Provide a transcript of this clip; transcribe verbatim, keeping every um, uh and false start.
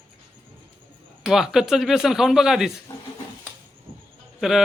वा, कच्चंच बेसन खाऊन बघ आधीच. तर.